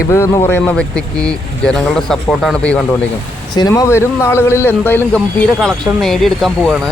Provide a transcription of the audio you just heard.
എന്ന് പറയുന്ന വ്യക്തിക്ക് ജനങ്ങളുടെ സപ്പോർട്ടാണ് ഇപ്പോൾ ഈ കണ്ടുകൊണ്ടിരിക്കുന്നത്. സിനിമ വരും നാളുകളിൽ എന്തായാലും ഗംഭീര കളക്ഷൻ നേടിയെടുക്കാൻ പോവുകയാണ്.